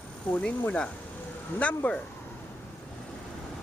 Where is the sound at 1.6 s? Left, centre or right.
Left.